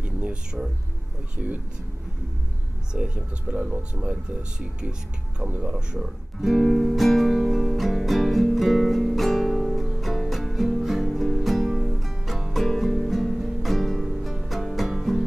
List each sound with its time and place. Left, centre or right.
0.0 s music: centre
2.9 s speech: centre
6.4 s music: centre